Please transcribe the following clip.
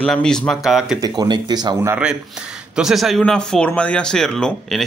La misma cada que te conectes a una red. Entonces hay una forma de hacerlo. En